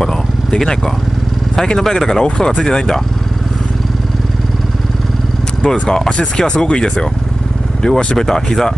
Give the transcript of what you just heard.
かな。できないか。最近のバイクだからオフとかついてないんだ。どうですか、足つきはすごくいいですよ。両足ベタ、膝。